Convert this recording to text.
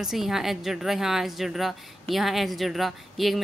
से यहाँ एच जुड़ रहा, यहाँ एच जुड़ रहा, यहाँ एच जुड़ रहा, ये।